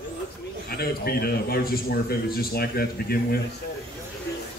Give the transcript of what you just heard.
I know it's beat up. I was just wondering if it was just like that to begin with.